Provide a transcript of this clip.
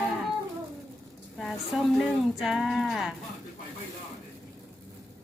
ปลาส้มนึ่งจ้า